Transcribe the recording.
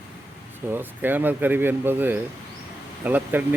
So scanner கருவி என்பது நிலத்தடி.